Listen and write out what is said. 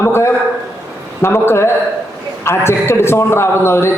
നമുക്ക് ആ check dishonour ആവുന്നവർ.